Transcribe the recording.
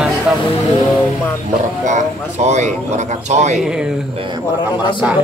Merekah coy, merekah coy. Merekah.